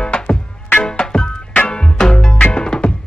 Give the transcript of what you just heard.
(no speech)